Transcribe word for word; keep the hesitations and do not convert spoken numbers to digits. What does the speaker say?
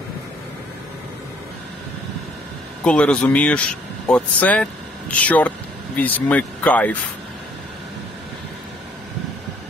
Коли розумієш, оце, чорт візьми, кайф.